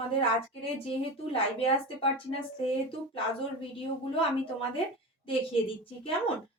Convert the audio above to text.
আমাদের আজকের যেহেতু লাইভে আসতে পারছি না, সেহেতু প্লাজোর ভিডিওগুলো আমি তোমাদের দেখিয়ে দিচ্ছি, কেমন?